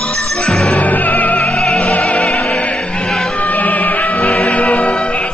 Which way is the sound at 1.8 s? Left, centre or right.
Left.